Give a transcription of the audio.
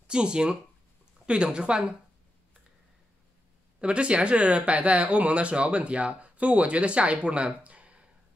进行对等置换呢？对吧？这显然是摆在欧盟的首要问题啊。所以我觉得下一步呢，